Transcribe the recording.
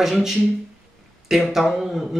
A gente tentar um